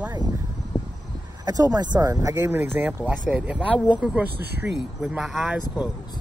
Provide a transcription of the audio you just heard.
Life. I told my son, I gave him an example. I said, if I walk across the street with my eyes closed,